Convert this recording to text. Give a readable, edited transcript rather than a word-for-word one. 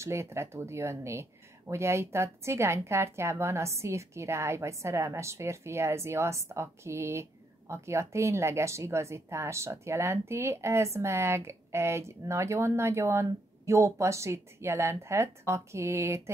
Létre tud jönni. Ugye itt a cigánykártyában a szívkirály vagy szerelmes férfi jelzi azt, aki a tényleges igazi társat jelenti, ez meg egy nagyon-nagyon jó pasit jelenthet, aki